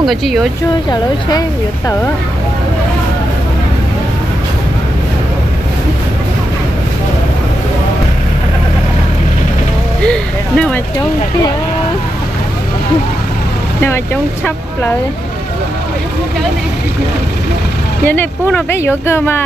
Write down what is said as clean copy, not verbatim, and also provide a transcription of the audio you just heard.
Người chỉ vô chưa trả lời xe vô tờ. Nào mà trông kia, nào mà trông sắp lại. Giờ này bố nó bé vô cơ mà.